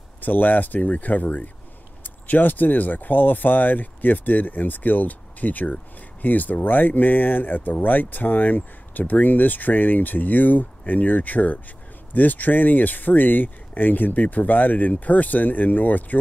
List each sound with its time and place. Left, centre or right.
0.2 s speech: left